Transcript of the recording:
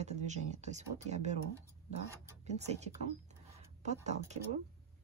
Это движение. То есть вот я беру, да, пинцетиком, подталкиваю.